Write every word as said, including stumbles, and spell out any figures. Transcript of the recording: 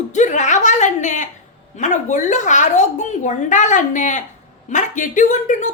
గుజ్జు రావాలన్నే, మన ఒళ్ళు ఆరోగ్యం ఉండాలన్నే, మనకి ఎటువంటి.